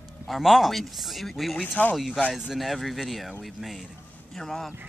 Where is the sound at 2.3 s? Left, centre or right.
Centre.